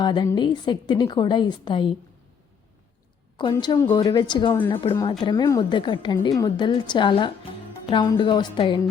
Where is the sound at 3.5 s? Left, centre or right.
Centre.